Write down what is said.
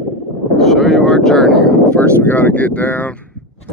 Show you our journey. First, we gotta get down.